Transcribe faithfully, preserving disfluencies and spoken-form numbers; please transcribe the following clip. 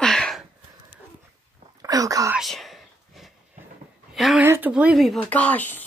Oh gosh. You don't have to believe me, but gosh.